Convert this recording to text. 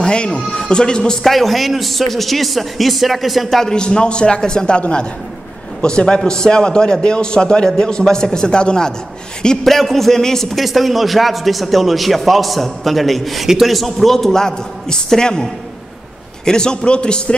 Reino. O Senhor diz: buscai o reino de sua justiça, e isso será acrescentado. Ele diz: não será acrescentado nada. Você vai para o céu, adore a Deus, só adore a Deus, não vai ser acrescentado nada. E pregam com veemência, porque eles estão enojados dessa teologia falsa, Vanderlei. Então eles vão para o outro lado, extremo. Eles vão para o outro extremo.